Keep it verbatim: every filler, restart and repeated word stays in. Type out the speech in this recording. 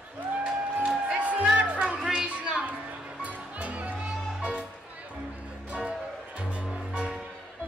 It's not from Greece, no.